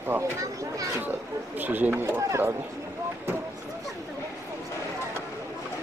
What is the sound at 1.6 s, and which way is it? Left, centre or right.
Speech, right.